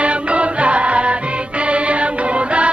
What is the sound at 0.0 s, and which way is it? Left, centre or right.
Music, right.